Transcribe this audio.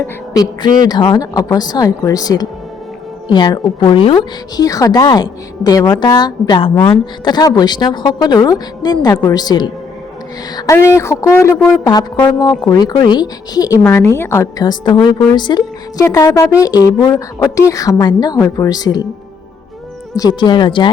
পিতৃৰ ধন অপচয় কৰিছিল। ইয়াৰ উপৰিও সি সদায় দেৱতা, ব্ৰাহ্মণ তথা বৈষ্ণৱসকলৰো নিন্দা কৰিছিল। আৰু এই সকলোবোৰ পাপ কৰ্ম কৰি কৰি সি ইমানেই অভ্যস্ত হৈ পৰিছিল যে তাৰ বাবে এইবোৰ অতি সামান্য হৈ পৰিছিল। যেতিয়া ৰজাই